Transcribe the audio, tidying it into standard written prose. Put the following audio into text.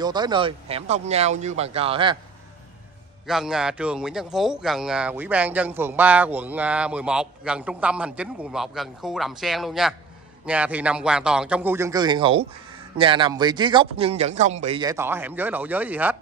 Vô tới nơi, hẻm thông nhau như bàn cờ ha. Gần trường Nguyễn Văn Phú, gần Ủy ban dân phường 3 quận 11, gần trung tâm hành chính quận 1, gần khu Đầm Sen luôn nha. Nhà thì nằm hoàn toàn trong khu dân cư hiện hữu. Nhà nằm vị trí góc nhưng vẫn không bị giải tỏa hẻm giới lộ giới gì hết.